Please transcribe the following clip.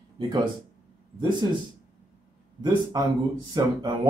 Because this is this angle,